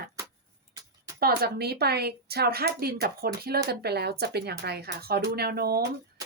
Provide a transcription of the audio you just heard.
ต่อจากนี้ไปชาวธาตุดินกับคนที่เลิกกันไปแล้วจะเป็นอย่างไรคะขอดูแนวโน้ม